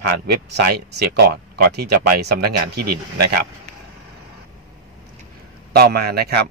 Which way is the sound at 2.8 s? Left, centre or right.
Right.